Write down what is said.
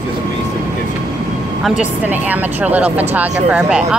I'm just an amateur little photographer, but